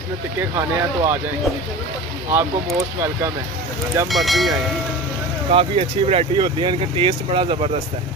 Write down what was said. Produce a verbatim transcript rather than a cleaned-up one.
इसमें टिक्के खाने हैं तो आ जाएं, आपको मोस्ट welcome है, जब मर्ज़ी आए। काफ़ी अच्छी वैरायटी होती है, इनका टेस्ट बड़ा ज़बरदस्त है।